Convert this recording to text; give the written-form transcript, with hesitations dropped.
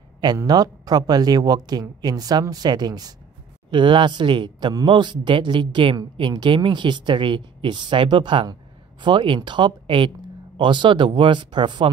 and not properly working in some settings. Lastly, the most deadly game in gaming history is Cyberpunk, 4 in top 8, also the worst performing.